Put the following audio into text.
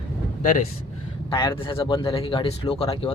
दरेस tyre दिसायचं बंद झालं की गाडी स्लो करा किंवा.